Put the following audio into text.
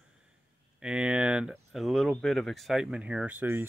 And a little bit of excitement here. So you